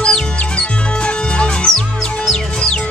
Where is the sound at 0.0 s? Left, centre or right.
Left.